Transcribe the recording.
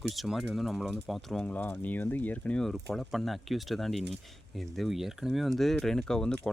Accused மாதிரி வந்து நம்மளை வந்து பார்த்துருவாங்களா? நீ வந்து ஏற்கனவே ஒரு கொலை பண்ண அக்யூஸ்டு தாண்டி நீ. இது ஏற்கனவே வந்து ரேணுகா வந்து கொலை.